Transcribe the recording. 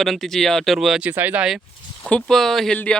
पर्यंतची या टरबूजाची साईज आहे. खूप हेल्दी.